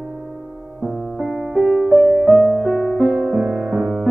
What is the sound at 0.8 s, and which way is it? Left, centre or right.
Music, centre.